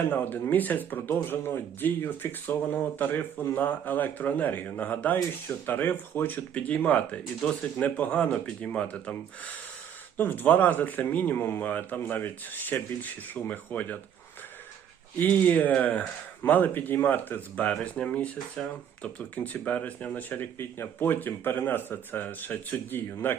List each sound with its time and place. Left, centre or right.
0.1 s speech: left
15.2 s speech: left